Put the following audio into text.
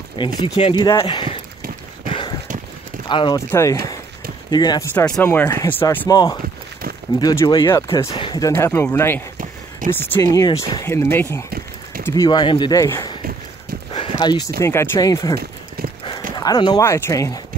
And if you can't do that, I don't know what to tell you. You're gonna have to start somewhere and start small and build your way up, because it doesn't happen overnight. This is 10 years in the making to be where I am today. I used to think I trained for, I don't know why I trained.